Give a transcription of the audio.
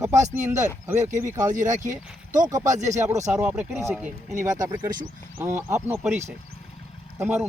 કપાસની અંદર હવે કેવી કાળજી રાખીએ તો કપાસ જે છે આપણો સારો આપણે કરી શકીએ એની વાત આપણે કરીશું. આપનો પરિચય, તમારું.